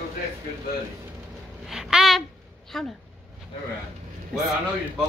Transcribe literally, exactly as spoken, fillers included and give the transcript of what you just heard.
That's good buddies. Um, hold on. All right. Well, I know you both.